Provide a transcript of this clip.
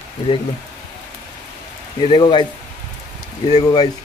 ये देख लो, ये देखो गाइस, ये देखो गाइस।